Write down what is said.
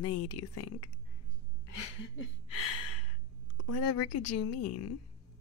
Made you think. Whatever could you mean?